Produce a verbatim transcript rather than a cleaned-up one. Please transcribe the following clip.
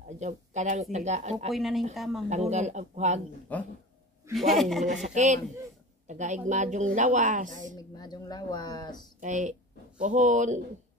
Adyo kanang taga Pupoy na nahing kamang. Tanggal ang kuhag. Ha? Kuan mga sakit. Tagaig majong lawas. Kay magmajong lawas. Kay pohon.